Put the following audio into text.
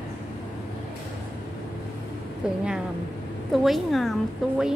สวยงาม สวยงาม สวย